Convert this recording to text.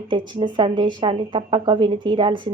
తెచ్చిన సందేశాన్ని తప్పక విని తీరాల్సిందే.